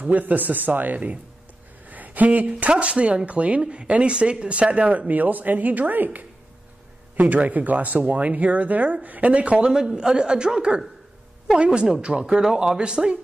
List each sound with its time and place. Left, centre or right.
0.0 s speech: right
2.7 s speech: right
9.6 s speech: centre